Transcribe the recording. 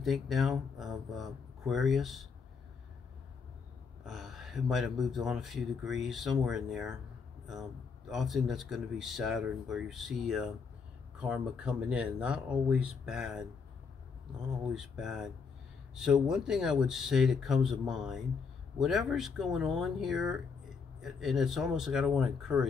Think now of Aquarius. It might have moved on a few degrees, somewhere in there. Often that's going to be Saturn, where you see karma coming in. Not always bad. Not always bad. So one thing I would say that comes to mind, whatever's going on here, and it's almost like I don't want to encourage.